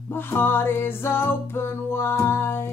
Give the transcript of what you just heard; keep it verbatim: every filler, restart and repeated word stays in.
My heart is open wide.